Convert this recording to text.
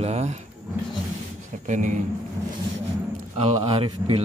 Siapa ini? Al Arif.